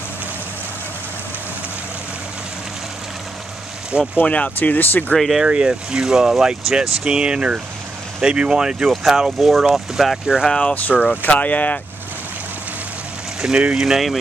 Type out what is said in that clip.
I want to point out too, this is a great area if you like jet skiing, or maybe you want to do a paddleboard off the back of your house, or a kayak, canoe, you name it.